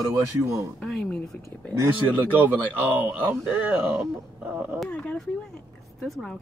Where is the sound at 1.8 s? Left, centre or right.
Right.